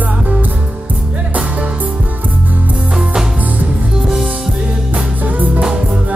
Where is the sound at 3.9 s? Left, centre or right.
Centre.